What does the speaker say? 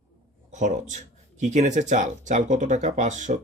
খরচ। কি কিনেছে? চাল। চাল কত টাকা? 500।